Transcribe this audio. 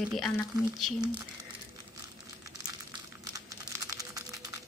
Jadi anak micin.